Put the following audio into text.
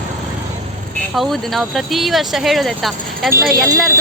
ಹೌದು, ನಾವು ಪ್ರತಿ ವರ್ಷ ಹೇಳೋದಾಯ್ತಾ, ಎಲ್ಲರದ್ದು.